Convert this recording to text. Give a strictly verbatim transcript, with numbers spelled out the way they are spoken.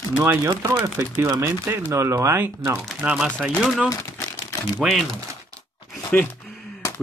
No hay otro, efectivamente, no lo hay. No, nada más hay uno. Y bueno,